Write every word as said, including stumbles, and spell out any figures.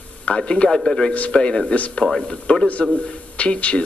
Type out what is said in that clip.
I think I'd better explain at this point that Buddhism teaches.